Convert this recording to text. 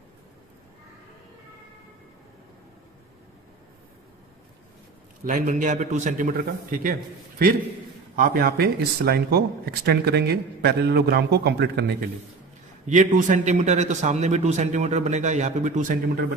Line बन गया यहाँ पे 2 सेंटीमीटर का, ठीक है। फिर आप यहाँ पे इस लाइन को एक्सटेंड करेंगे पैरेललोग्राम को कंप्लीट करने के लिए। ये 2 सेंटीमीटर है तो सामने भी 2 सेंटीमीटर बनेगा, यहाँ पे भी 2 सेंटीमीटर।